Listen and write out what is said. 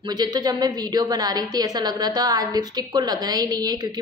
मुझे तो जब मैं वीडियो बना रही थी ऐसा लग रहा था आज लिपस्टिक को लगना ही नहीं है, क्योंकि।